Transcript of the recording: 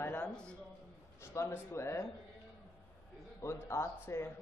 Mailand. Spannendes Duell. Und AC.